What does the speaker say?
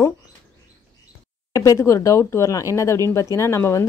நிறைய பேத்துக்கு ஒரு டவுட் வரலாம், என்னது அப்படின்னு பார்த்தீங்கன்னா, நம்ம வந்து